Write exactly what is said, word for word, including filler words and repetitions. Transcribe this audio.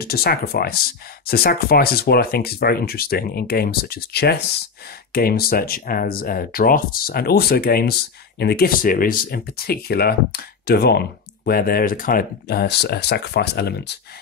To sacrifice. So sacrifice is what I think is very interesting in games such as chess, games such as uh, drafts, and also games in the gift series, in particular Devon, where there is a kind of uh, a sacrifice element.